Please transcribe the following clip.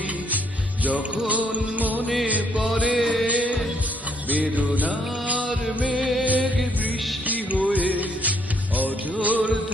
যখন মনে পড়ে, বেদনার মেঘ বৃষ্টি হয়ে অঝোর।